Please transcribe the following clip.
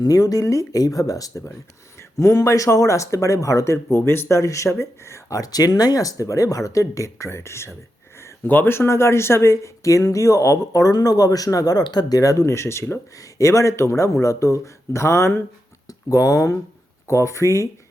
New Delhi এইভাবে আসতে পারে। মুম্বাই শহর আসতে পারে ভারতের প্রবেশদ্বার হিসাবে, আর চেন্নাই আসতে পারে ভারতের ডেট্রয়েট হিসাবে। গবেষণাগার হিসাবে কেন্দ্রীয় অরণ্য গবেষণাগার অর্থাৎ দেরাদুন এসেছিল। এবারে তোমরা মূলত ধান, গম, কফি।